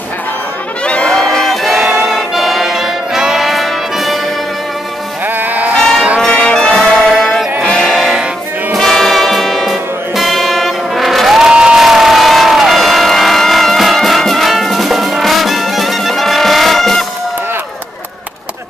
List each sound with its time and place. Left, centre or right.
0.8 s music: centre
5.4 s sheep: right
5.8 s music: centre
6.2 s brass instrument: centre
7.1 s music: centre
11.5 s vehicle: centre